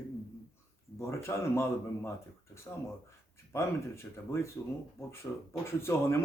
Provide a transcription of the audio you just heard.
Богородчани мали би мати так само чи пам'ятник, чи таблицю. Ну, поки що цього немає.